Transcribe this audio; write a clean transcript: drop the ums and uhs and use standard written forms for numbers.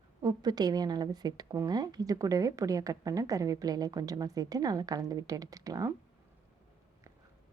உப்பு தேவையான அளவு சேர்த்துக்கோங்க. இது கூடவே பொடியாக கட் பண்ண கருவேப்பிலையில கொஞ்சமாக சேர்த்து நல்லா கலந்து விட்டு எடுத்துக்கலாம்.